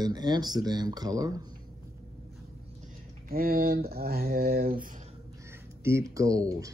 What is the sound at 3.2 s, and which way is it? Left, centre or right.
Speech, right.